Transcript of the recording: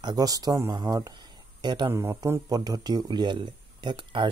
August মাহত এটা নতুন পদ্ধতি উলিয়ালে, ইয়াক।